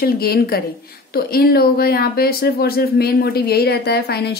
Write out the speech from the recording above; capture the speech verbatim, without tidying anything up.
Gain करें। तो इन लोगों का यहाँ पे सिर्फ और सिर्फ मेन मोटिव यही रहता है, फाइनेंशियल।